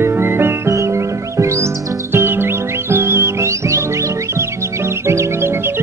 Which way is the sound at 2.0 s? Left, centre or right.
Right.